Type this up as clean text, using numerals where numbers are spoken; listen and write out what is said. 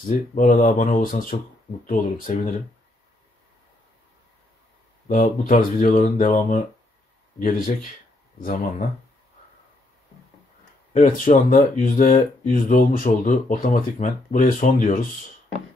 Sizi. Bu arada abone olursanız çok mutlu olurum, sevinirim. Daha bu tarz videoların devamı gelecek zamanla. Evet, şu anda %100 dolmuş oldu otomatikmen. Buraya son diyoruz.